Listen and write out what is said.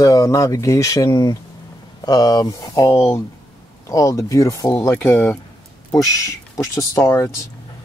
The navigation, all the beautiful, like a push to start.